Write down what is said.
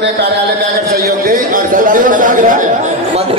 कार्यालय में अगर सहयोग दे और मंत्री।